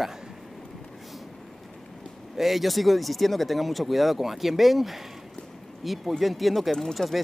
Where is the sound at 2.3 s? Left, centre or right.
Centre.